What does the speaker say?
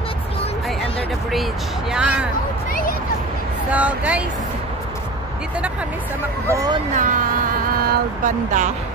Ay, under the bridge. Yan. So, guys, dito na kami sa McDonald banda.